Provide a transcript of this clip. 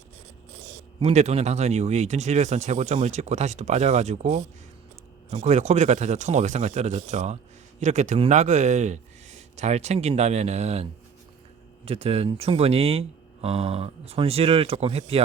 문 대통령 당선 이후에 2700선 최고점을 찍고 다시 또 빠져가지고 거기다 COVID가 터져 1500선까지 떨어졌죠. 이렇게 등락을 잘 챙긴다면은 어쨌든 충분히 손실을 조금 회피하고.